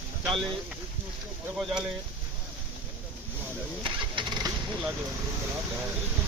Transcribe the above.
40, 140. શું લાગે?